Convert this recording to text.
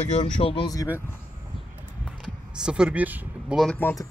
Görmüş olduğunuz gibi 0-1 bulanık mantık.